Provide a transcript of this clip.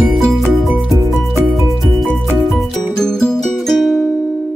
(no speech)